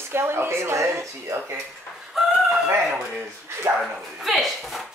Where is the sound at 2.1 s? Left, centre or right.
Centre.